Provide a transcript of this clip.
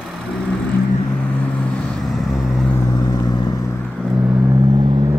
(no speech)